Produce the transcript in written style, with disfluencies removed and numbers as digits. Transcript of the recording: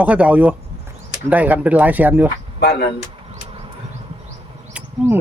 เคยไปเอาอยู่ ได้กันเป็นหลายแสนอยู่ บ้านนั้น